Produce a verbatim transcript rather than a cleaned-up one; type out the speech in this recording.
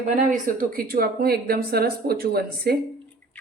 બનાવીશું તો ખીચું આપણું એકદમ સરસ પોચું બનશે.